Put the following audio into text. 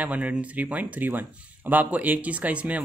है 103.31। अब आपको एक चीज़ का इसमें